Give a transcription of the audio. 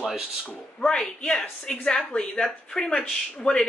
School. Right, yes, exactly. That's pretty much what it